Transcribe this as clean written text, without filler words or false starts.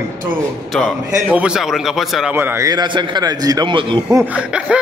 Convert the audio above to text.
To, To, hello. Ofisa, wurin ka fassara mana, kai na san kana ji, dan matsu.